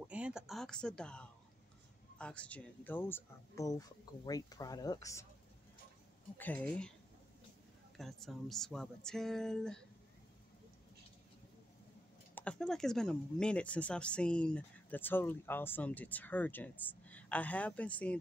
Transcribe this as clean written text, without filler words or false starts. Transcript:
And the Oxydol Oxygen. Those are both great products. Okay. Got some Suavitel. I feel like it's been a minute since I've seen the Totally Awesome detergents. I have been seeing